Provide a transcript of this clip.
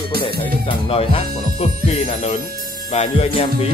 Có thể thấy được rằng lời hát của nó cực kỳ là lớn, và như anh em ví.